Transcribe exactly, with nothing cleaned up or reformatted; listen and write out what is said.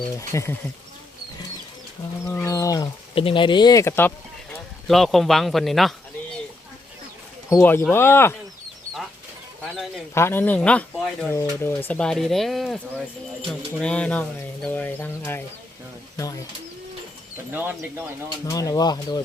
อ๋อเป็นยังไงดีกระต๊อบ รอความหวังเพิ่นนี่เนาะ อันนี้ หัวอยู่บ่ พระน้อยหนึ่ง พระนั่นหนึ่งเนาะ ปล่อยโดย โดยโดยสบายดีเด้อ โดย น้องปูนาน้องไอ้โดยทั้งไอ้ น้อย เป็นนอนเด็กน้อยนอน นอนแล้วบ่โดย